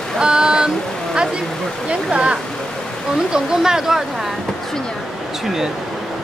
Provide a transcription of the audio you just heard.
阿西，严可，我们总共卖了多少台？去年？去年。